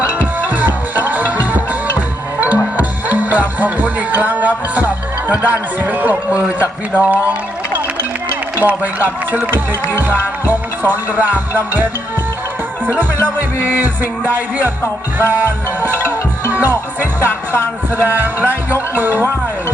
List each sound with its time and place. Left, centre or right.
0.1 s music: right
6.6 s speech: right
8.5 s music: right
12.8 s speech: right
13.2 s music: right